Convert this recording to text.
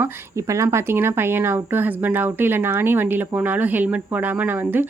இப்போல்லாம் பார்த்தீங்கன்னா பையன் ஆகட்டும், ஹஸ்பண்ட் ஆகட்டும், இல்லை நானே வண்டியில் போனாலும் ஹெல்மெட் போடாமல் நான் வந்து